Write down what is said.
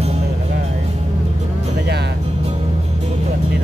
แล้วก็ พัทยา ส่วน